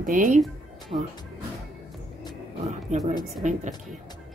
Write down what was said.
Bem, ó. Ó, e agora você vai entrar aqui.